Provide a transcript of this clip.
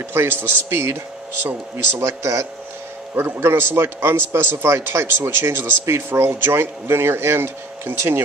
Replace the speed, so we select that. We're going to select unspecified type, so it changes the speed for all joint, linear, and continuous.